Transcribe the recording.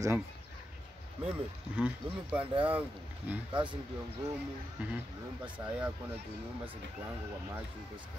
Mimi pande yangu kazi ndio ngumu. Nyumba saa hii hakuna juu nyumba zilikuwangu kwa maji huko.